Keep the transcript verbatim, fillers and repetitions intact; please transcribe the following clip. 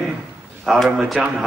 Ara machang.